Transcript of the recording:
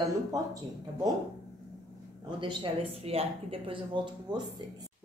No potinho, tá bom? Então, vou deixar ela esfriar aqui, depois eu volto com vocês.